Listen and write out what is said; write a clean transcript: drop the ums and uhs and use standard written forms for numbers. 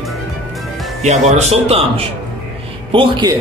E agora soltamos. Por quê?